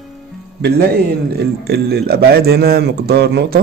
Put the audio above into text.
بنلاقي الأبعاد هنا مقدار نقطة.